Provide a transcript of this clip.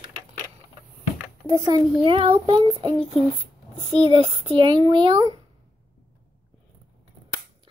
This one here opens and you can see the steering wheel.